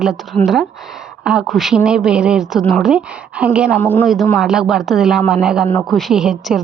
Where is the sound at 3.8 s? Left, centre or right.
Left.